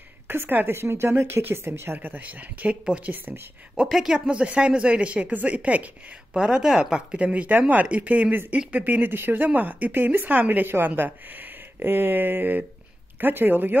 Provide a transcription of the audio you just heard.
Kız kardeşimin canı kek istemiş arkadaşlar. Kek bohça istemiş. O pek yapmaz, sevmez öyle şey. Kızı İpek. Bu arada bak bir de müjdem var. İpek'imiz ilk bebeğini düşürdü ama İpek'imiz hamile şu anda. Kaç ay oluyor?